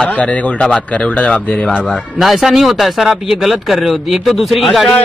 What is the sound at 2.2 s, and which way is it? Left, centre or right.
Speech, centre.